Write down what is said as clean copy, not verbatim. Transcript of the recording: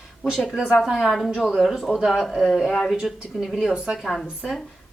Bu şekilde zaten yardımcı oluyoruz. O da eğer vücut tipini biliyorsa kendisi.